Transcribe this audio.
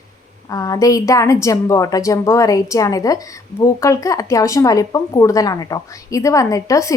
അതെ, ഇതാണ് ജംബോ കേട്ടോ. ജംബോ വെറൈറ്റി ആണിത്. പൂക്കൾക്ക് അത്യാവശ്യം വലിപ്പം കൂടുതലാണ് കേട്ടോ. ഇത് വന്നിട്ട്.